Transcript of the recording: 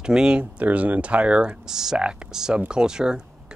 To me, there's an entire sack subculture.